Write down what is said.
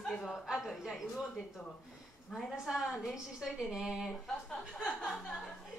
けど、あとじゃあウォンテッド前田さん練習しといてね。